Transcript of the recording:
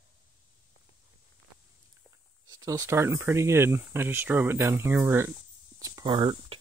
Still starting pretty good. I just drove it down here where it's parked.